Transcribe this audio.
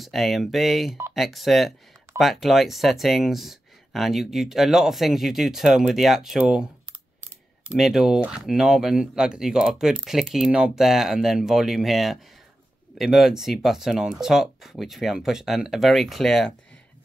A and B, exit, backlight settings, and you a lot of things you do turn with the actual middle knob, and like you got a good clicky knob there, and then volume here, emergency button on top, which we haven't pushed, and a very clear